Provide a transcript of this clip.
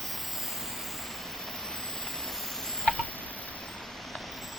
(no speech)